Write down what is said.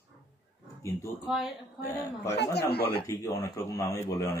কিন্তু খয়রামা নাম বলে ঠিকই, অনেক রকম নামেই বলে অনেক।